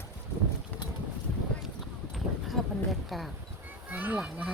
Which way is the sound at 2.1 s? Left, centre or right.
Centre.